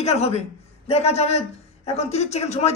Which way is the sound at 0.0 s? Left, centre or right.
Centre.